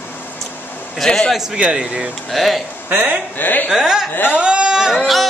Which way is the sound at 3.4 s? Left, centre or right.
Left.